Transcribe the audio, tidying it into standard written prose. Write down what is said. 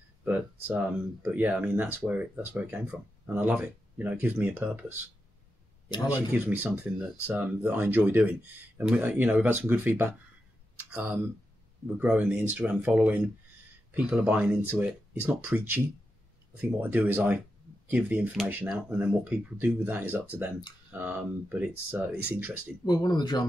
But yeah, I mean, that's where it came from, and I love it. You know, it gives me a purpose. It actually gives me something that I enjoy doing. And we, you know, we've had some good feedback. We're growing the Instagram following. People are buying into it. It's not preachy. I think what I do is I give the information out, and then what people do with that is up to them. But it's interesting. Well, one of the